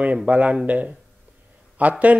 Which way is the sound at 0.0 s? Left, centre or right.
Right.